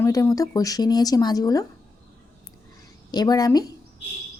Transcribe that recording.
মিনিটের মতো কষিয়ে নিয়েছি মাছগুলো। এবার আমি